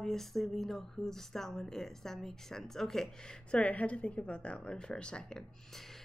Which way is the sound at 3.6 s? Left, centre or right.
Left.